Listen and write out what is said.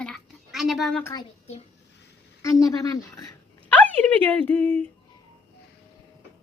Anne babamı kaybettim. Anne babam yok. Ay, elime geldi.